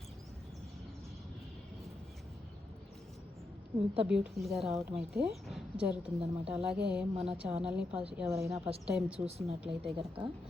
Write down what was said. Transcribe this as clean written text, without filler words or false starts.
ఇంత బ్యూటిఫుల్గా రావటం అయితే జరుగుతుందనమాట. అలాగే మన ఛానల్ని ఎవరైనా ఫస్ట్ టైం చూస్తున్నట్లయితే కనుక.